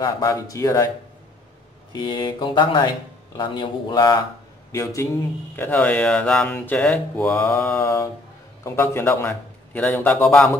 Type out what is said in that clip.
Ba vị trí ở đây. Thì công tắc này làm nhiệm vụ là điều chỉnh cái thời gian trễ của công tắc chuyển động này. Thì đây chúng ta có ba mức.